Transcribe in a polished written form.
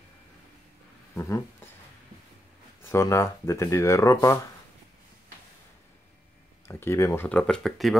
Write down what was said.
Zona de tendido de ropa. Aquí vemos otra perspectiva.